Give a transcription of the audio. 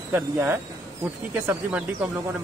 कर दिया है। पुटकी के सब्जी मंडी को हम लोगों ने।